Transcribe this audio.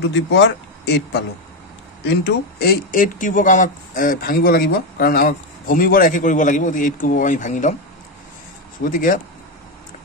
To the power 8 পালোঁ। Into এই 8 কিউবক আমাক ভাঙিব লাগিব, কাৰণ আমাক ভূমিবোৰ একে কৰিব লাগিব। গতিকে 8 কিউবক আমি ভাঙি ল'ম। গতিকে।